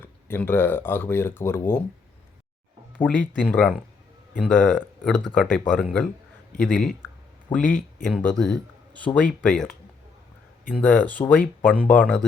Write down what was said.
என்ற ஆகுபெயருக்கு வருவோம். புலி தின்றான், இந்த எடுத்துக்காட்டை பாருங்கள். இதில் புலி என்பது சுவை பெயர். இந்த சுவை பண்பானது.